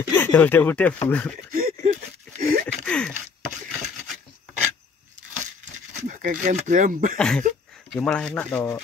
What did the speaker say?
Udah, Bu. Kakean brambang. Ya malah enak toh.